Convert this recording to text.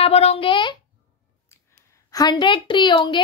बराबर होंगे? 100 ट्री होंगे।